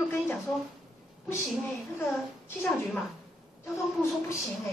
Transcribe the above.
跟你讲说，不行哎，那个气象局嘛，交通部说不行哎。